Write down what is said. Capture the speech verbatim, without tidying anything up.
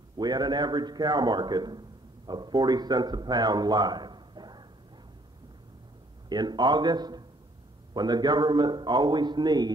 We had an average cow market of forty cents a pound live. In August, when the government always needs